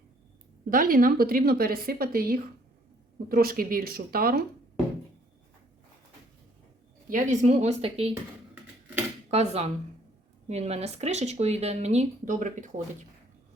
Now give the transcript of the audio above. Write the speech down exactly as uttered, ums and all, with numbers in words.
Далі нам потрібно пересипати їх у трошки більшу тару. Я візьму ось такий казан. Він в мене з кришечкою йде, мені добре підходить.